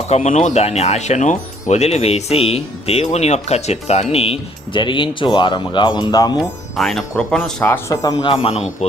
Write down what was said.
లోకమును దాని ఆశను వదిలివేసి దేవుని యొక్క చిత్తాన్ని జరిగించు వారముగా ఉందాము. ఆయన కృపను శాశ్వతంగా మనము.